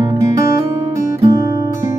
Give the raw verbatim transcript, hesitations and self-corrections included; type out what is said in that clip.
(no speech)